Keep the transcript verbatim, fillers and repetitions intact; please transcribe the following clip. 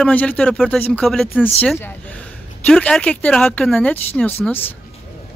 Öncelikle röportajımı kabul ettiğiniz için. Türk erkekleri hakkında ne düşünüyorsunuz?